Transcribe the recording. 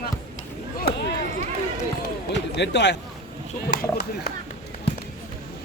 Net. Super super.